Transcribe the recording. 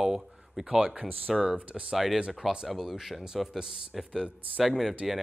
We call it conserved a site is across evolution. So if the segment of DNA